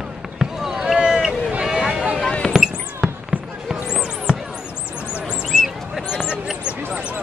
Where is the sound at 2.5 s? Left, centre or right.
Centre.